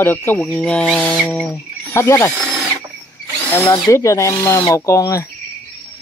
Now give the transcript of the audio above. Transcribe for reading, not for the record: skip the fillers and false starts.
Được cái quần hết ghét rồi. Em lên tiếp cho anh em một con.